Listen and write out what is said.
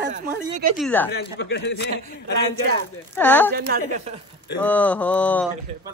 ये क्या चीज है? हैं? ओहो।